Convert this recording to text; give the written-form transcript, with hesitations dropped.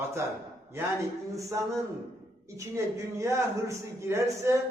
Batar. Yani insanın içine dünya hırsı girerse.